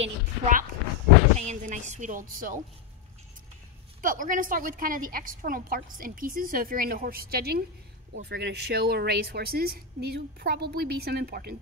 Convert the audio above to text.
Any prop, fans a nice sweet old sew. But we're going to start with kind of the external parts and pieces. So if you're into horse judging, or if you're going to show or raise horses, these would probably be some important